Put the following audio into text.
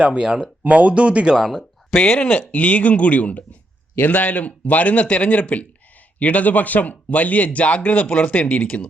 ഇസ്ലാമിയാണ്, മൗദൂദികളാണ്, പേരിന് ലീഗും കൂടിയുണ്ട്. എന്തായാലും വരുന്ന തെരഞ്ഞെടുപ്പിൽ ഇടതുപക്ഷം വലിയ ജാഗ്രത പുലർത്തേണ്ടിയിരിക്കുന്നു.